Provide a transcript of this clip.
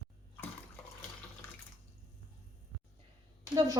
Do